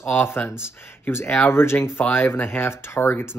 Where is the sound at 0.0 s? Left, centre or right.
Left.